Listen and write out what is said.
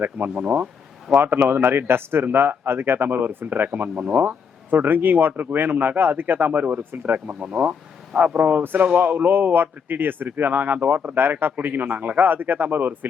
Recommend பண்ணுவோம். வாட்டரில் வந்து நிறைய டஸ்ட் இருந்தால் அதுக்கேற்ற மாதிரி ஒரு ஃபில்டர் ரெக்கமெண்ட் பண்ணுவோம். ஸோ ட்ரிங்கிங் வாட்டருக்கு வேணும்னாக்கா அதுக்கேற்ற மாதிரி ஒரு ஃபில்டர் ரெக்கமெண்ட் பண்ணுவோம். அப்புறம் சில low water TDS இருக்குது, நாங்கள் அந்த வாட்டர் டைரெக்டாக குடிக்கணும்னாங்களாக்கா அதுக்கேற்ற மாதிரி ஒரு ஃபில்டர்.